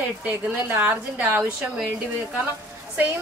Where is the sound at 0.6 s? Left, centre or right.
Right.